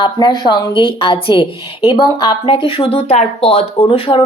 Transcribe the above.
আপনার সঙ্গেই আছে এবং আপনাকে শুধু তার পথ অনুসরণ।